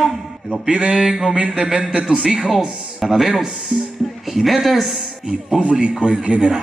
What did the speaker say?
Te lo piden humildemente tus hijos, ganaderos, jinetes y público en general.